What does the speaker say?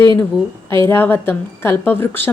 ధేనువు, ఐరావతం, కల్పవృక్షం.